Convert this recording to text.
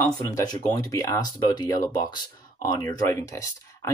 Confident that you're going to be asked about the yellow box on your driving test. And